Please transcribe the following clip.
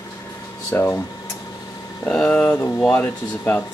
So the wattage is about the